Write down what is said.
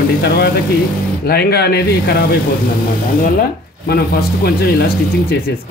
తర్వాతకి లెహంగా అనేది ఖరాబ్ అయిపోతుంది అనమాట. అందువల్ల మనం ఫస్ట్ కొంచెం ఇలా స్టిచ్చింగ్ చేసేసుకోవాలి.